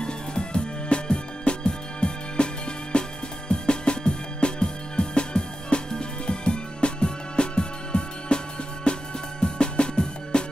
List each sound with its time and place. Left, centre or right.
0.0 s music: left